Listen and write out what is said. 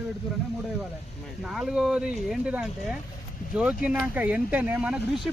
పెడుతున్నారు అనేది మూడోది కావాలి. నాలుగోది ఏంటిదంటే జోకినాక వెంటనే మనకు రిషి.